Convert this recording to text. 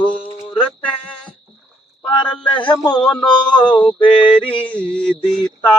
করতে পারলে মনো বেরি দিতাম।